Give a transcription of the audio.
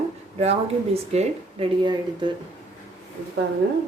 Ragi biscuit ready ஆகிடுது. இது பாருங்கள்.